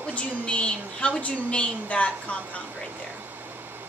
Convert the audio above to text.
How would you name that compound right there?